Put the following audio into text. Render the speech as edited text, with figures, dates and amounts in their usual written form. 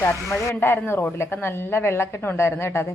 ചാറ്റൽ മഴ ഉണ്ടായിരുന്നു. റോഡിലൊക്കെ നല്ല വെള്ളക്കെട്ടുണ്ടായിരുന്നു കേട്ടോ. അത്.